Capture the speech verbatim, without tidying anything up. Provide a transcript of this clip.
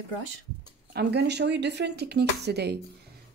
Brush. I'm gonna show you different techniques today.